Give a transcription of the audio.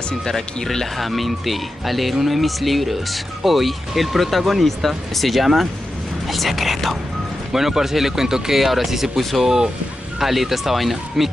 Sentar aquí relajadamente a leer uno de mis libros. Hoy el protagonista se llama El Secreto. Bueno, parce, le cuento que ahora sí se puso aleta esta vaina. Mi